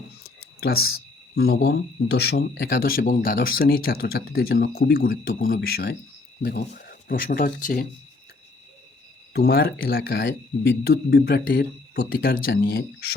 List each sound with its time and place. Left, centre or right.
0.6 s speech: left
9.3 s speech: left